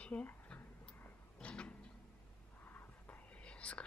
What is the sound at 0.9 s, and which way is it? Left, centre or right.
Vehicle, left.